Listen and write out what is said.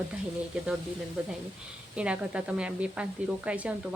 બધાયને કે દર્દીને ને બધાયને. એના કરતાં તમે આ 2-5 દી રોકાઈ જાઓ ને તો.